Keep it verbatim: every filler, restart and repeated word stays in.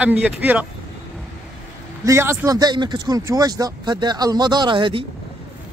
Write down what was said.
أمنية كبيرة اللي هي أصلا دائما كتكون متواجدة في هذه المداره هذه.